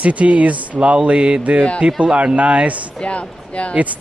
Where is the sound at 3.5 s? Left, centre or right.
Left.